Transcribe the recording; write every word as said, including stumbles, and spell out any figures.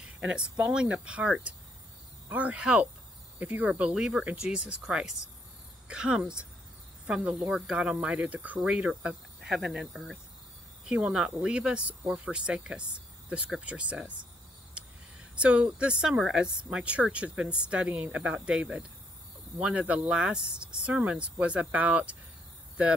and it's falling apart, our help, if you are a believer in Jesus Christ, comes from the Lord God Almighty, the creator of heaven and earth. He will not leave us or forsake us, the scripture says. So this summer, as my church has been studying about David, one of the last sermons was about the